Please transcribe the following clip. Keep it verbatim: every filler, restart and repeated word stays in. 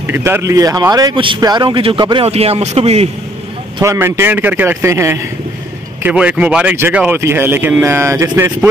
एक दर लिए। हमारे कुछ प्यारों की जो कब्रें होती हैं हम उसको भी थोड़ा मेंटेन करके रखते हैं कि वो एक मुबारक जगह होती है, लेकिन जिसने इस पूरे।